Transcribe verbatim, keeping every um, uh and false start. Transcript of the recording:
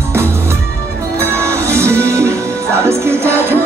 Sí, sabes que ya yo.